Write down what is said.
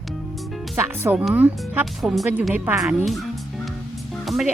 สะสมทับถมกันอยู่ในป่านี้ เขาไม่ได้